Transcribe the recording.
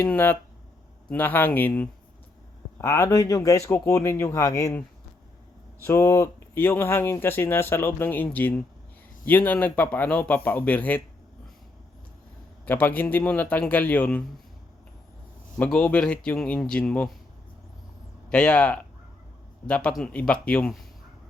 Na hangin, aanuhin yung guys, kukunin yung hangin. So, yung hangin kasi nasa loob ng engine, yun ang nagpapaano, papa-overheat. Kapag hindi mo natanggal yun, mag-overheat yung engine mo. Kaya, dapat i-vacuum.